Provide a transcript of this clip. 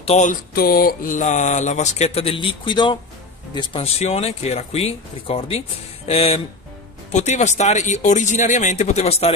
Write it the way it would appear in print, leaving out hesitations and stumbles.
Tolto la vaschetta del liquido di espansione che era qui, ricordi? Poteva stare, originariamente poteva stare.